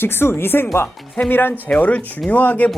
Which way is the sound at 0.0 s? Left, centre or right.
Left.